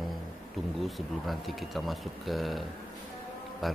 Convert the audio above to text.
Tunggu sebelum nanti kita masuk ke.